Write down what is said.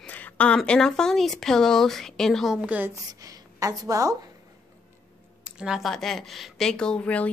And I found these pillows in HomeGoods as well. And I thought that they go really